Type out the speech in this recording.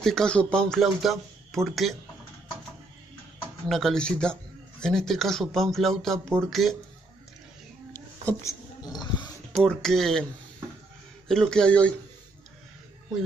Este caso pan flauta porque una calecita. En este caso pan flauta porque es lo que hay hoy. Muy